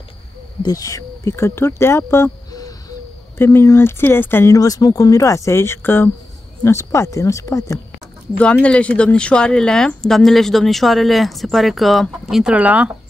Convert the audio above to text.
Deci, picături de apă pe minunățile astea. Nici nu vă spun cum miroase aici, că nu se poate, nu se poate. Doamnele și domnișoarele, doamnele și domnișoarele se pare că intră la